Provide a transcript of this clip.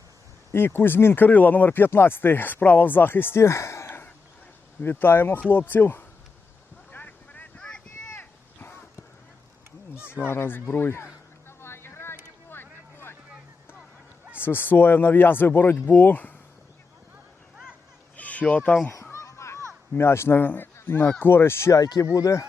І Кузьмін Кирило, номер 15, справа в захисті. Вітаємо хлопців. Зараз Бруй. Сисоєв нав'язує боротьбу. Що там? М'яч на користь Чайки буде.